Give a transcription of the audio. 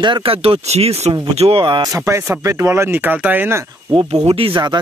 अंदर का जो चीज जो सफेद सफेद वाला निकलता है ना, वो बहुत ही ज्यादा।